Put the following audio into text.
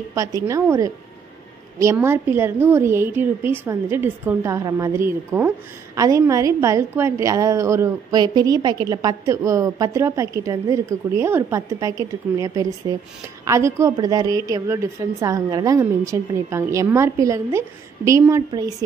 பார்த்திங்கன்னா ஒரு எம்ஆர்பிலேருந்து ஒரு 80 ருபீஸ் வந்துட்டு டிஸ்கவுண்ட் ஆகிற மாதிரி இருக்கும். அதே மாதிரி பல்க் குவான்டிட்டி, அதாவது ஒரு பெரிய பேக்கெட்டில் 10 ரூபா பேக்கெட் வந்து இருக்கக்கூடிய ஒரு 10 பேக்கெட் இருக்கும் இல்லையா பெருசு, அதுக்கும் அப்படி தான் ரேட் எவ்வளோ டிஃப்ரென்ஸ் ஆகுங்கிறத அங்கே மென்ஷன் பண்ணியிருப்பாங்க. எம்ஆர்பிலேருந்து டிமார்ட் ப்ரைஸ்.